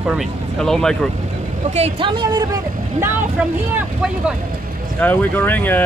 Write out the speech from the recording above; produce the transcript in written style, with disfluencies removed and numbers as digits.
For me. Hello, my crew. Okay, tell me a little bit now from here, where you going? We're going.